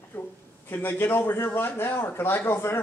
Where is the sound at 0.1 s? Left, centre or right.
Left.